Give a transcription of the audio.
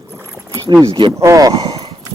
Ślizgiem. O!